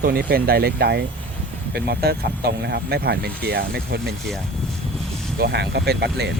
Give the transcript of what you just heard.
ตัวนี้เป็น Direct Drive เป็นมอเตอร์ขับตรงนะครับ ไม่ผ่าน main gear ไม่ทด main gear ตัวหางก็เป็น brushless.